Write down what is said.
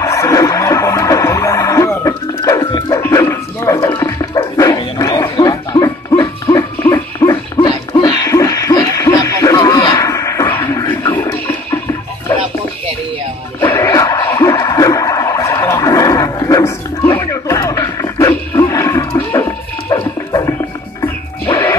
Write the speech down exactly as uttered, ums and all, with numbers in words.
Se lo no pone que está girando, no lo agarra. Sí. ¿Sí lo agarra? Que yo no me tiraba bastante. Es una porquería. Es una porquería, marico. Esa trampa, sí.